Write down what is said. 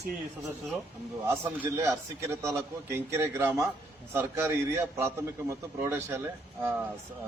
ಸದಸ್ಯರು. ನಮ್ದು ಹಾಸನ ಜಿಲ್ಲೆ ಅರಸೀಕೆರೆ ತಾಲೂಕು ಕೆಂಕೆರೆ ಗ್ರಾಮ, ಸರ್ಕಾರಿ ಹಿರಿಯ ಪ್ರಾಥಮಿಕ ಮತ್ತು ಪ್ರೌಢಶಾಲೆ.